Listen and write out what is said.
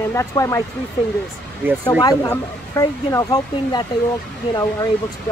That's why my three fingers. We have three coming up. I'm praying, hoping that they all are able to go.